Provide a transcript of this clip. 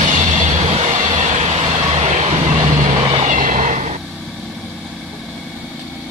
(no speech)